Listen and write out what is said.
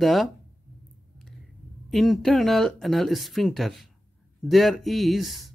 The internal anal sphincter. There is